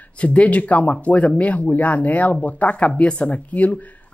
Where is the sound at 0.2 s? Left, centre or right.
Left.